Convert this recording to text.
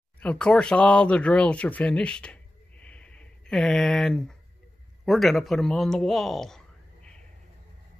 Of course, all the drills are finished, and we're going to put them on the wall.